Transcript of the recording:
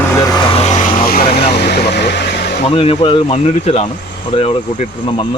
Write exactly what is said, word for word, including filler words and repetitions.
വിചാരിച്ചാണ് ആൾക്കാരെങ്ങനെയാണ് വിളിച്ച് പറഞ്ഞത്. വന്നു കഴിഞ്ഞപ്പോൾ അത് മണ്ണിടിച്ചിലാണ്. അവിടെ അവിടെ കൂട്ടിയിട്ടിരുന്ന മണ്ണ്.